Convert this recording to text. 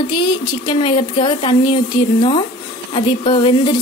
ஊற்றி சிக்கன் வேகிறதுக்காக தண்ணி ஊற்றிருந்தோம். அது இப்போ வெந்துருச்சு.